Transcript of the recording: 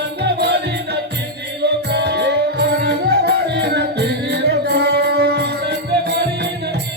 भरीन तिन्ही लोका. आनंद भरीन तिन्ही लोका. आनंद भरीन.